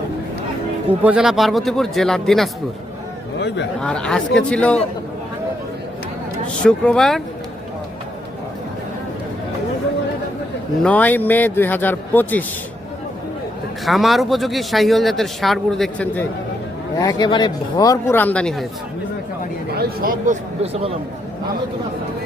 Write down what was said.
উপজেলা পার্বতীপুর, জেলা দিনাজপুর। আর আজকে ছিল শুক্রবার 9 মে 2025। খামার উপযোগী শাহিওয়াল জাতের ষাঁড় গরু দেখছেন যে একেবারে ভরপুর আমদানি হয়েছে। সব বেঁচে পেলাম।